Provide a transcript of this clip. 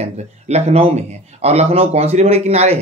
केंद्र लखनऊ में है। और लखनऊ कौन सी रिवर के किनारे है?